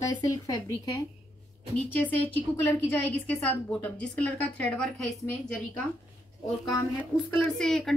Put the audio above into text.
Silk fabric है, नीचे से चीकू कलर की जाएगी इसके साथ बॉटम, जिस कलर का थ्रेड वर्क है इसमें जरी का और काम है उस कलर से।